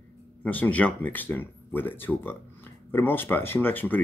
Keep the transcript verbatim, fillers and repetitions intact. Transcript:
You know, some junk mixed in with it too, but for the most part, it seemed like some pretty